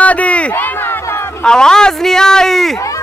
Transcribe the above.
दी, आवाज नहीं आई।